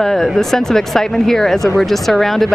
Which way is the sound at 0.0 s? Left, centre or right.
Centre.